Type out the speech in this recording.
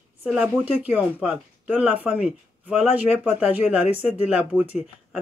C'est la beauté qui on parle. Dans la famille, voilà, je vais partager la recette de la beauté.